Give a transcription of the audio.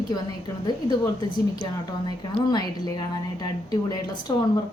എനിക്ക് വന്നേക്കണത് ഇതുപോലത്തെ ജിമിക്കാണ് കേട്ടോ വന്നേക്കണത്. നന്നായിട്ടില്ലേ കാണാനായിട്ട്? അടിപൊളിയായിട്ടുള്ള സ്റ്റോൺ വർക്ക്.